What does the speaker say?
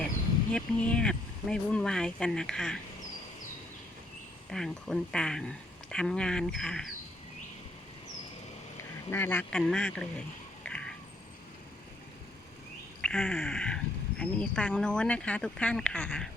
เงียบๆไม่วุ่นวายกันนะคะ ต่างคนต่างทำงานค่ะ น่ารักกันมากเลยค่ะ อันนี้ฟังโน้นนะคะ ทุกท่านค่ะ